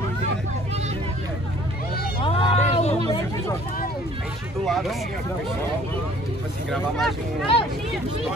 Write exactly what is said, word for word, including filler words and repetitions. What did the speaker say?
A gente do lado assim, ó, pessoal. Tipo assim, gravar mais um.